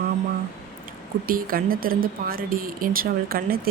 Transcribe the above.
ஆமா. குட்டி, கண்ண திறந்து பாருடி என்று அவள் கண்ணை.